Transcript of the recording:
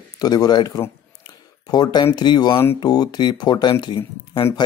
तो देखो राइट करो, 4 time 3 1 2 3 4 time 3 and 5।